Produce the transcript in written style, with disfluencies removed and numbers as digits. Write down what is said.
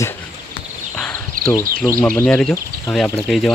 તો વ્લોગમાં બન્યા રહેજો. હવે આપણે કઈ જવાનું.